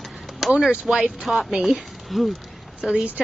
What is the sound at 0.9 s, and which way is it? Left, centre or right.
Speech, right.